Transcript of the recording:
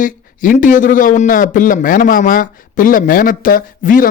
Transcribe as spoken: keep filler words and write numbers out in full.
ఇంటి ఎదురుగా ఉన్న పిల్ల మేనమామ, పిల్ల మేనత్త వీర.